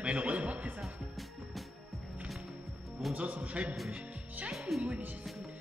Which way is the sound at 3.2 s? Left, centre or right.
Right.